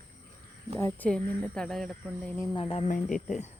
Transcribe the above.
ഇതാ ചേമ്പിന്റെ തട കിടപ്പുണ്ട് ഇനി നടാൻ വേണ്ടിയിട്ട്.